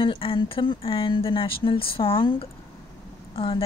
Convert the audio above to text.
Anthem and the national song.